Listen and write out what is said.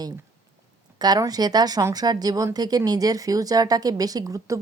কারণ সে তার সংসার জীবন থেকে নিজের ফিউচারটাকে বেশি গুরুত্ব।